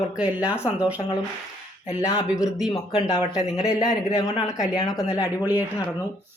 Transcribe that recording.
അവർക്ക് എല്ലാ സന്തോഷങ്ങളും എല്ലാ അഭിവൃദ്ധിയും ഒക്കെ ഉണ്ടാവട്ടെ. നിങ്ങളുടെ എല്ലാ അനുഗ്രഹം കൊണ്ടാണ് കല്യാണമൊക്കെ നല്ല അടിപൊളിയായിട്ട് നടന്നു.